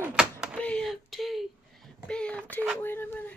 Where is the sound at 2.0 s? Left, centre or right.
Centre.